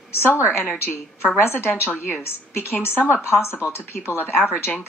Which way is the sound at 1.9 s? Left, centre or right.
Left.